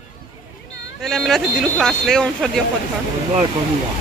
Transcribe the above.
ده لما تديله في العسلية ومش راضي ياخدها. والله قنوع.